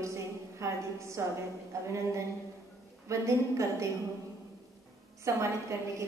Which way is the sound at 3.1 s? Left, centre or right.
Right.